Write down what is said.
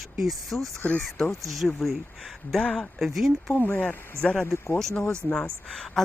Ісус Христос живий. Да, Він помер заради кожного з нас.